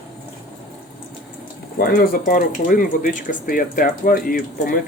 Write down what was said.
Буквально за пару хвилин водичка стає тепла і помити.